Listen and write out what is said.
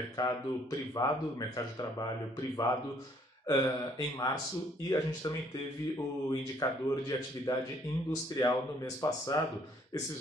Mercado privado, mercado de trabalho privado, em março, e a gente também teve o indicador de atividade industrial no mês passado. Esses